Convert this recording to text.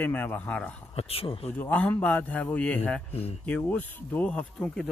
मैं वहाँ रहा। अच्छा। तो जो अहम बात है वो ये है कि उस 2 हफ्तों के।